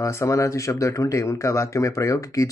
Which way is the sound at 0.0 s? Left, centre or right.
Left.